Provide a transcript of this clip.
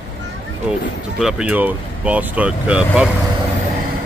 Or to put up in your bar stroke pub.